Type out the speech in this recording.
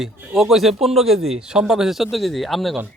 ও কইছে 15 কেজি, শম্পা কইছে 14 কেজি, আমনে কোন?